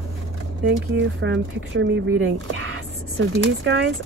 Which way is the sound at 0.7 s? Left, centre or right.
Right.